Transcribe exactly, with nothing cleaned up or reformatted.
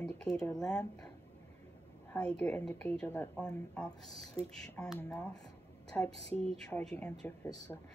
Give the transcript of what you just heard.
Indicator lamp, Hygger indicator light on off switch on and off, type C charging interface. So.